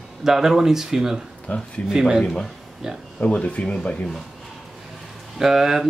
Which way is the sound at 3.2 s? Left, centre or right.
Left.